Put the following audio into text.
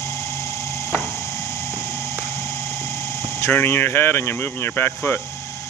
Turning your head and you're moving your back foot.